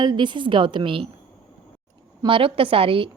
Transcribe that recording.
This is Gautami. మరొక్కసారి.